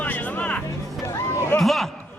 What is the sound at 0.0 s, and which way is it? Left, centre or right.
Music, left.